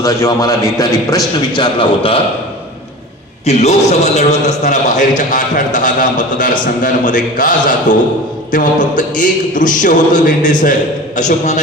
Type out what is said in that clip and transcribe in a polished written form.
जेव्हा मला नेत्यांनी प्रश्न विचारला होता की लोकसभा लढवत असताना बाहेरच्या 8-8, 10-10 मतदारसंघांमध्ये का जातो, तेव्हा फक्त एक दृश्य होतं लेंडे साहेब, अशोक नाना.